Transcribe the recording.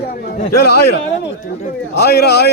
கேளு 1000 1000 1000.